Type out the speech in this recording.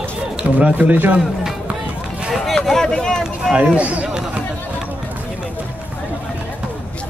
Congratulations. Ayos.